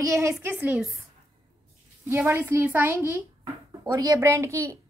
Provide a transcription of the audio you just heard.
ये है इसकी स्लीव्स, ये वाली स्लीव्स आएंगी और ये ब्रांड की।